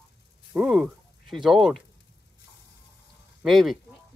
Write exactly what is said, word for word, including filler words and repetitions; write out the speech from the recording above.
Ooh, she's old. Maybe.